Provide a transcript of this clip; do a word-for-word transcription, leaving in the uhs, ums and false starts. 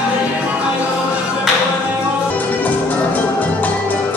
(no speech)